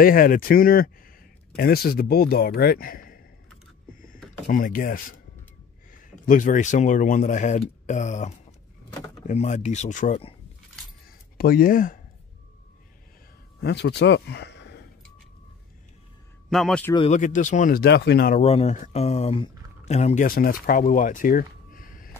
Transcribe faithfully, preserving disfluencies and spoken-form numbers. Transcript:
They had a tuner, and this is the Bulldog, right? I'm gonna guess. It looks very similar to one that I had uh, in my diesel truck. But yeah, that's what's up. Not much to really look at this one. It's definitely not a runner. Um, and I'm guessing that's probably why it's here.